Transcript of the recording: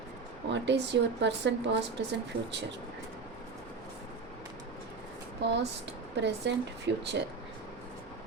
What is your person past, present, future? Past, present, future.